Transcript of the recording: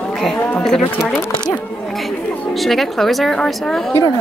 Okay. Is it recording? Yeah. Okay. Should I get closer or so? You don't have.